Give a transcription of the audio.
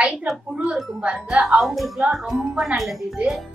வயிற்றுல புழு இருக்கும் பாருங்க, அவங்களுக்குலாம் ரொம்ப நல்லது இது.